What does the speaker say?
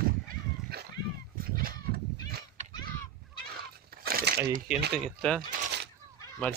Ahí hay gente que está.